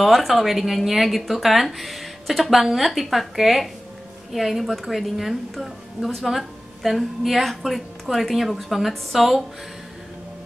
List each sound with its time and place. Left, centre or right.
0.0 s a woman's voice: centre